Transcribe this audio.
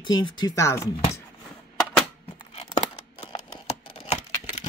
18th, 2000.